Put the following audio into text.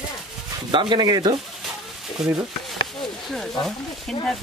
দাম কেনেকৈ এইটো? কোনটো?